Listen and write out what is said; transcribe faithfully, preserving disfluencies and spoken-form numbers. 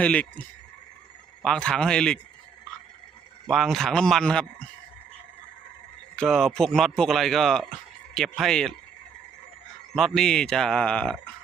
ดรอลิก วางถังไฮดรอลิก วางถังน้ำมันครับ ก็พวกน็อตพวกอะไรก็เก็บให้ น็อตนี่จะ